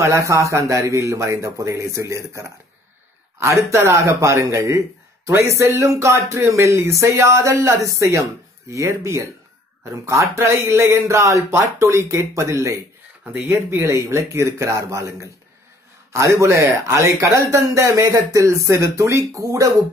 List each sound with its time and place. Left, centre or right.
0.0 s a man's voice: right
13.2 s a man's voice: right